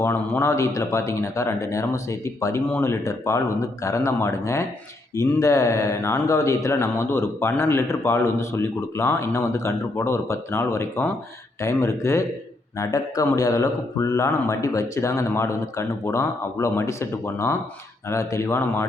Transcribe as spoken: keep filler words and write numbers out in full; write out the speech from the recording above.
போன மூணாவது ஈத்தில் பார்த்தீங்கன்னாக்கா ரெண்டு நேரமும் சேர்த்து பதிமூணு லிட்டர் பால் வந்து கறந்த மாடுங்க. இந்த நான்காவது ஈத்தில் நம்ம வந்து ஒரு பன்னெண்டு லிட்டர் பால் வந்து சொல்லி கொடுக்கலாம். இன்னும் வந்து கன்று போட ஒரு பத்து நாள் வரைக்கும் டைம் இருக்குது. நடக்க முடியாத அளவுக்கு ஃபுல்லான மடி வச்சு தாங்க இந்த மாடு வந்து கன்று போடும். அவ்வளோ மடி செட்டு பண்ணோம். நல்லா தெளிவான மாடு.